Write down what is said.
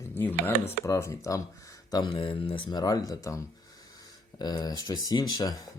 Ні, в мене справжній, там не Смеральда, там щось інше.